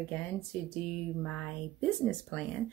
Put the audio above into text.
Again, to do my business plan.